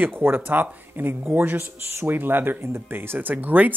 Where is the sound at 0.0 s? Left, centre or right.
Right.